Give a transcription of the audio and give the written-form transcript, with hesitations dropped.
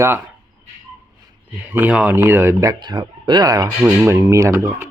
ก็ ยี่ห้อนี้เลยแบ็คครับ เอออะไรวะ เหมือนมีอะไรมาด้วย